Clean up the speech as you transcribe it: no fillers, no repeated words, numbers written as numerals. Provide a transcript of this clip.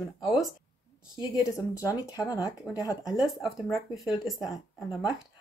Aus. Hier geht es um Johnny Kavanagh und er hat alles. Auf dem Rugbyfield ist er an der Macht.